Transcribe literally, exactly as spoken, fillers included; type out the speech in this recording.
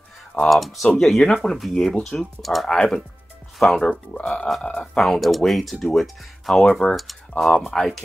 Um, so yeah, you're not gonna be able to, or I haven't found a, uh, found a way to do it. However, um, I can.